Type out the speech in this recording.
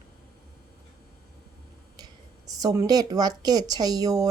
สมเด็จวัดเกศไชโย